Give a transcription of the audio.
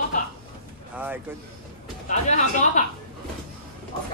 係佢。打咗一下放一。